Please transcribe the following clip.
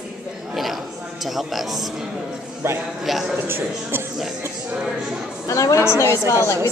you know, to help us. Right. Yeah. The truth. Yeah. And I wanted to know as well, like with